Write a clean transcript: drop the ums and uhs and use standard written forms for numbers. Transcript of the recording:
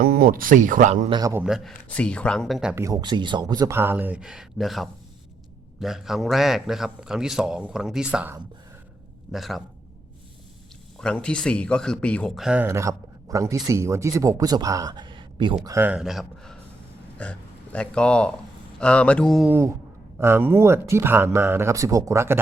งหมด 4 ครั้งนะครับผมนะ4ครั้งตั้งแต่ปี 64 2 พฤษภาเลยนะครับ นะครั้งแรกนะครับ ครั้งที่ 2 ครั้งที่ 3 นะครับ ครั้งที่ 4 ก็คือปี 65 นะครับ ครั้งที่ 4 วันที่ 16 พฤษภาปี 65 นะครับ และก็ มาดู งวดที่ผ่านมานะครับ 16 กรกฎา